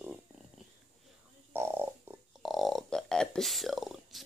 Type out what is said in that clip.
All the episodes.